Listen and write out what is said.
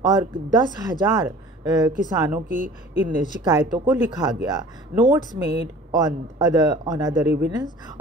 और 10,000 किसानों की इन शिकायतों को लिखा गया। Notes made on other evidence.